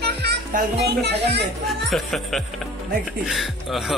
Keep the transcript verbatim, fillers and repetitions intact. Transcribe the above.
কালকে বন্ধ থাকার নাকি?